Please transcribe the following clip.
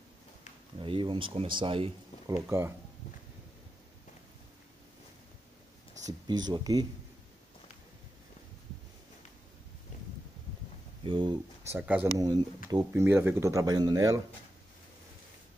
Aí vamos começar aí a colocar esse piso aqui. Essa casa não tô primeira vez que eu tô trabalhando nela.